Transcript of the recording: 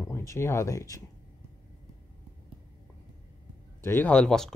هيجي، هذا هيجي. جيد، هذا ال vascular.